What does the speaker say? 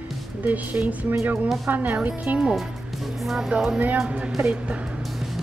Deixei em cima de alguma panela e queimou. Uma dó, né? Ó, preta.